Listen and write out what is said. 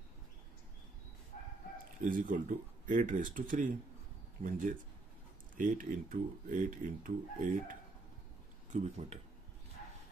Is equal to 8 raise to 3, म्हणजेच 8 into 8 into 8 cubic meter.